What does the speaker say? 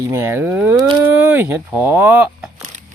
อีแม่เอ้ยเห็ดเพาะ